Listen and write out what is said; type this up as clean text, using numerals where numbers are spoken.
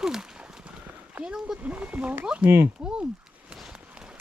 이런 것도 먹어? 응. 응.